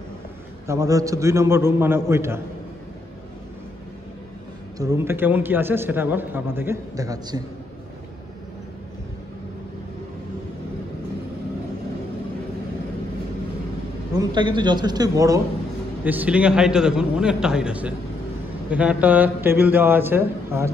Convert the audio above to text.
তো আমাদের হচ্ছে 2 নম্বর রুম, মানে ওইটা। তো রুমটা কেমন কি আছে সেটা আবার আপনাদেরকে দেখাচ্ছি। রুমটা কিন্তু যথেষ্টই বড়। এই সিলিংয়ের হাইটটা দেখুন, অনেকটা হাইট আছে। এখানে একটা টেবিল দেওয়া আছে আর।